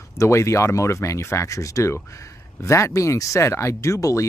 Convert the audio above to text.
the way the automotive manufacturers do. That being said, I do believe